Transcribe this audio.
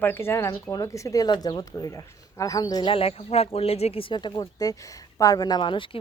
কি জানেন, আমি কোনো কিছুতেই লজ্জাবোধ করি না। আলহামদুলিল্লাহ, লেখাপড়া করলে যে কিছু একটা করতে পারবে না মানুষ কি।